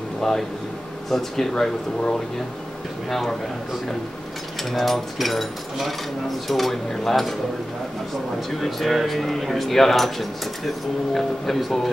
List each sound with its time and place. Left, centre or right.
0.2 s speech: centre
1.5 s speech: centre
3.1 s speech: centre
4.7 s speech: centre
8.5 s speech: centre